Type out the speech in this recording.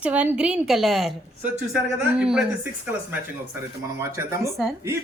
One green colour. So చూసారు కదా, ఇప్పుడైతే six colours matching ఒకసారి అయితే మనం వాచ్ చేద్దాము. Sir. ఈ.